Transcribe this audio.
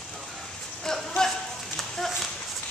What?